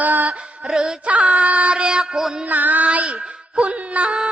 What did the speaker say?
หรือชาเรียกคุณนาย คุณน